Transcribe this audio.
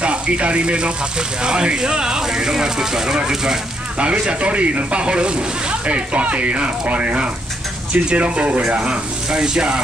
意大利面咯，哎，拢爱出来，拢爱出来。来，欲食多哩200块了，哎，大块哈，看咧哈，真济拢无货啊哈，看一下。